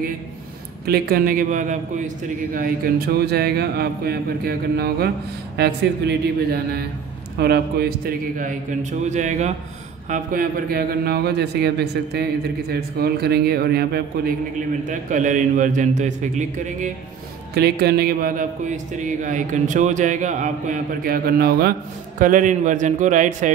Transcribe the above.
Click करने के बाद आपको इस तरीके का आइकन शो हो जाएगा। आपको यहाँ पर क्या करना होगा, एक्सेसिबिलिटी पे जाना है और आपको इस तरीके का आइकन शो हो जाएगा। आपको यहाँ पर क्या करना होगा, जैसे कि आप देख सकते हैं इधर की साइड स्क्रॉल करेंगे और यहाँ पे आपको देखने के लिए मिलता है कलर इन्वर्जन, तो इस पर क्लिक करेंगे। क्लिक करने के बाद आपको इस तरीके का आइकन शो हो जाएगा। आपको यहाँ पर क्या करना होगा, कलर इन्वर्जन को राइट साइड।